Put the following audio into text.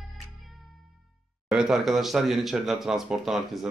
Evet arkadaşlar, Yeniçeriler Transport'tan herkese